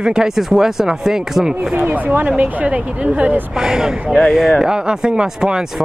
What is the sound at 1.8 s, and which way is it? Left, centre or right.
Speech, right.